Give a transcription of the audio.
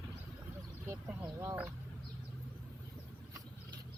เก็บไปให้เรา